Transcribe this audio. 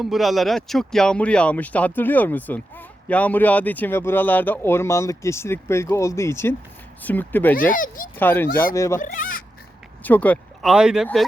Buralara çok yağmur yağmıştı, hatırlıyor musun? Yağmur yağdığı için ve buralarda ormanlık, yeşillik bölge olduğu için sümüklü böcek, karınca ve bak çok aynen ben.